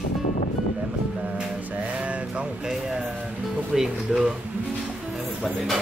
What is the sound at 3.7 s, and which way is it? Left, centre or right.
Speech, centre.